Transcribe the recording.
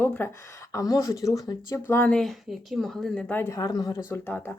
Добре, а можуть рухнути ті плани, які могли не дати гарного результату.